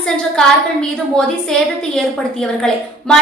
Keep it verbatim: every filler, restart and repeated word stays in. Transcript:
சென்ற கார்கள் மீது மோதி சேதத்தை ஏற்படுத்தியவர்களை.